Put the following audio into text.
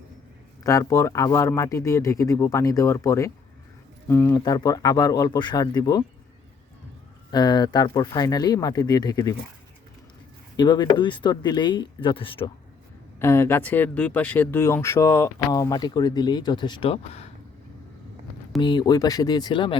তারপর আবার মাটি দিয়ে ঢেকে দিব পানি দেওয়ার পরে। তারপর আবার অল্প সার দিব, তারপর ফাইনালি মাটি দিয়ে ঢেকে দিব। এভাবে দুই স্তর দিলেই যথেষ্ট। গাছের দুই পাশে দুই অংশ মাটি করে দিলেই যথেষ্ট। আমি ওই পাশে দিয়েছিলাম।